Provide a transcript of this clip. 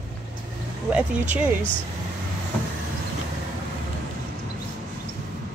Whatever you choose.